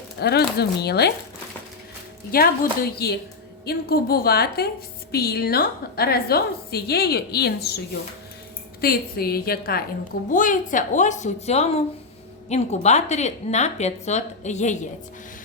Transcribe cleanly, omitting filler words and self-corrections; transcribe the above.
Розуміли, я буду їх інкубувати спільно разом з цією іншою птицею, яка інкубується ось у цьому інкубаторі на 500 яєць.